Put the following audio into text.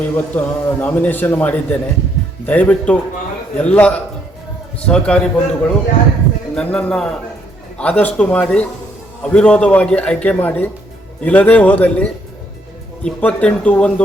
ಇವತ್ತು ನಾಮಿನೇಷನ್ ಮಾಡಿದ್ದೇನೆ. ದಯವಿಟ್ಟು ಎಲ್ಲ ಸಹಕಾರಿ ಬಂಧುಗಳು ನನ್ನನ್ನು ಆದಷ್ಟು ಮಾಡಿ ಅವಿರೋಧವಾಗಿ ಆಯ್ಕೆ ಮಾಡಿ. ಇಲ್ಲದೇ ಹೋದಲ್ಲಿ 28/1.